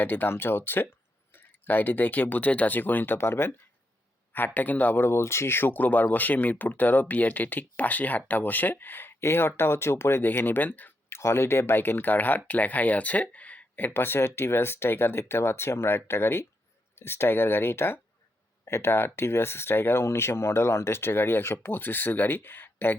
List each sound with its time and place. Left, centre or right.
0.0 s speech: left
3.2 s speech: left
4.3 s speech: left
5.0 s speech: left
9.2 s speech: left
10.2 s speech: left
11.1 s speech: left
13.9 s speech: left